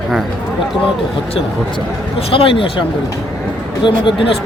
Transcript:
হ্যাঁ। বর্তমানে তো হচ্ছে না। হচ্ছে না। তো সবাই নিয়ে আসে আমবাড়িতে। এটা আমাদের দিনাজপুর।